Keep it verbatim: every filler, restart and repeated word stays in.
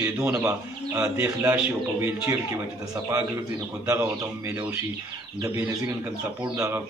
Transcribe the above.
شیدو نه به دی خلاص شي او په ویل چیر کې به چې د صفا ګرځي، نو که دغه ورته هم میلو شي. د بېنظیر انکم سپورټ دغه.